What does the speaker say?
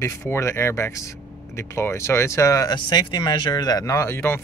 before the airbags deploy. So it's a safety measure that not you don't